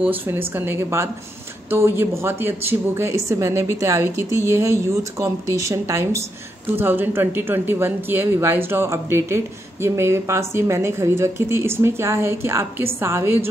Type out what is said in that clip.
Course finish करने के बाद। तो ये बहुत ही अच्छी बुक है, इससे मैंने भी तैयारी की थी। ये है youth competition times 2020-21 की है, रिवाइज्ड और अपडेटेड। ये मेरे पास, ये मैंने खरीद रखी थी। इसमें क्या है कि आपके सारे जो